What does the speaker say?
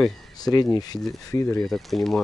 Средний фидер, я так понимаю.